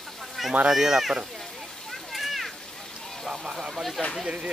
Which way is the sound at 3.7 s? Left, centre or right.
Centre.